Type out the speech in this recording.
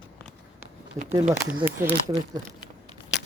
Bekleyin bakayım. Bekle bekle bekle.